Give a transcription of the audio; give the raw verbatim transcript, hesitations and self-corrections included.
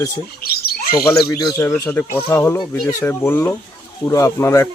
এসেছে। সকালে বিডিও সাহেবের সাথে কথা হলো, বিডিও সাহেব বলল পুরো আপনারা।